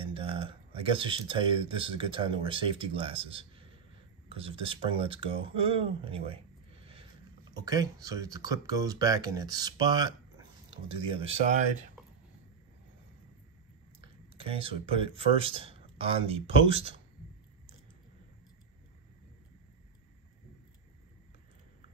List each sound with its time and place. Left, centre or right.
0.0 s speech: centre
7.5 s speech: centre
14.3 s speech: centre